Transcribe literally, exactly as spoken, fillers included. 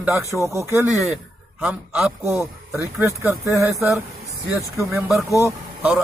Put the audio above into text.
डाक सेवकों के लिए हम आपको रिक्वेस्ट करते हैं sir, C H Q member को और।